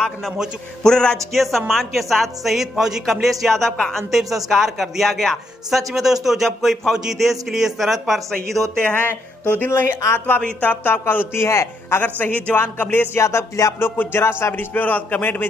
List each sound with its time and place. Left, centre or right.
0.8 s speech: centre
8.9 s speech: left
9.7 s a man's voice: left
10.8 s music: left
11.3 s a man's voice: left
12.0 s speech: left
12.9 s music: left
13.2 s music: left
13.7 s music: left
14.7 s speech: left